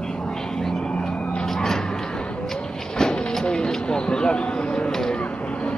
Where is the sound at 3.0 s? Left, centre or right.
Centre.